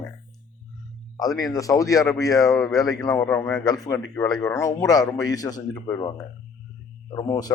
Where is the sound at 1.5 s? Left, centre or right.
Centre.